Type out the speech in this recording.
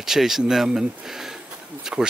Chasing them, and of course.